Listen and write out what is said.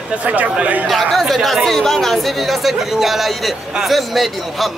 Ate nze nasiiba nga nsiibirira Ssegirinya alayire. Nze Medi Muhammad.